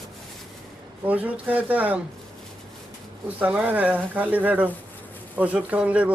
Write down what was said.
ওষুধ খাইতাম, কুস্তা না খায়া খালি ভেড়ো ওষুধ খাওয়ান যাইব।